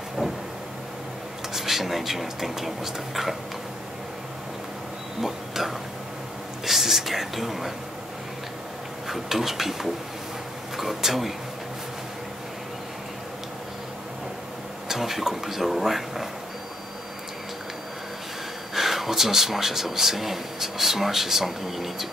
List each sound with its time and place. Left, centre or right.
0.2 s vehicle: centre
1.5 s a man's voice: centre
5.2 s a sound: centre
6.6 s whispering: centre
9.1 s a man's voice: centre
14.9 s a man's voice: centre
18.8 s a man's voice: centre